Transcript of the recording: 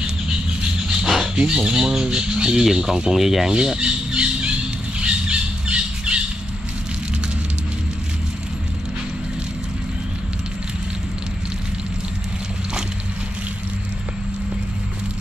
Kiếm mộng mơ. Dưới rừng còn cuộn dây vàng dưới á.